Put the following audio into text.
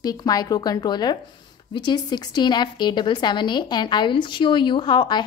PIC microcontroller, which is 16F877A, and I will show you how I